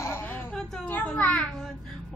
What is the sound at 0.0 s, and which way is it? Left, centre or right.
Whimper, left.